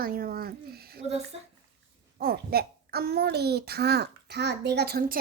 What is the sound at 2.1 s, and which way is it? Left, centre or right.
A child's voice, right.